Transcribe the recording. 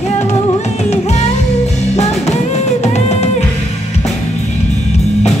Yeah, we had my baby.